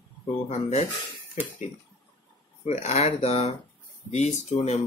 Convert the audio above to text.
250. If we add these two numbers.